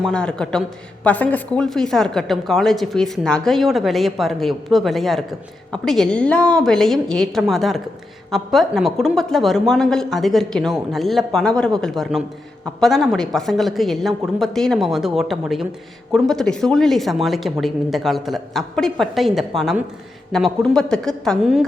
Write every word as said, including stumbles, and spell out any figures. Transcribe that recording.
இருக்கட்டும், பசங்க ஸ்கூல் ஃபீஸாக இருக்கட்டும், காலேஜ் ஃபீஸ், நகையோட விலையை பாருங்கள் எவ்வளோ விலையாக இருக்குது. அப்படி எல்லா விலையும் ஏற்றமாக தான் இருக்குது. அப்போ நம்ம குடும்பத்தில் வருமானங்கள் அதிகரிக்கணும், நல்ல பணவரவுகள் வரணும். அப்போ தான் நம்முடைய பசங்களுக்கு எல்லாம் குடும்பத்தையே நம்ம வந்து ஓட்ட முடியும், குடும்பத்துடைய சூழ்நிலை சமாளிக்க முடியும் இந்த காலத்தில். அப்படிப்பட்ட இந்த பணம் நம்ம குடும்பத்துக்கு தங்க.